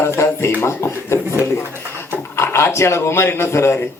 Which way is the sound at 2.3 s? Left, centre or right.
Left.